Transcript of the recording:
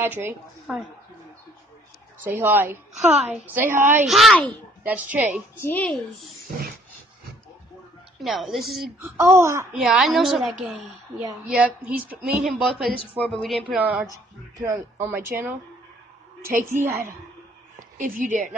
Hi, Trey. Hi. Say hi. Hi. Say hi. Hi. That's Trey. Jeez. No, this is. Oh, yeah, I know that game. Yeah. Yep. Me and him both played this before, but we didn't put it on my channel. Take the item, if you dare.